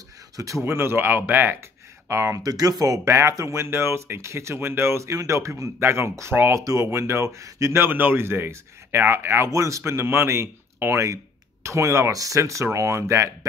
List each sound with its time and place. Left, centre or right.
0.7 s speech: right
2.0 s speech: right
2.5 s speech: right
6.5 s speech: right
7.8 s speech: right